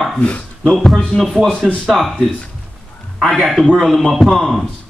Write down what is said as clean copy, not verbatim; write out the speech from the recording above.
Darkness. No personal force can stop this. I got the world in my palms.